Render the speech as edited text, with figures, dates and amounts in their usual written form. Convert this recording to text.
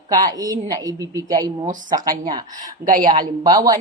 Pagkain na ibibigay mo sa kanya. Gaya halimbawa.